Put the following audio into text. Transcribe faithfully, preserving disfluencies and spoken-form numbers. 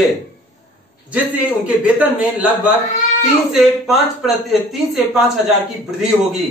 जिससे उनके वेतन में लगभग तीन से पांच प्रति तीन से पांच हजार की वृद्धि होगी।